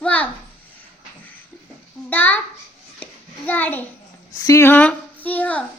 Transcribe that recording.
वाघ. दाट झाडे. सिंह. सिंह.